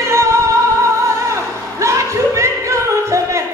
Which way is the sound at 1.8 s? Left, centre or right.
Right.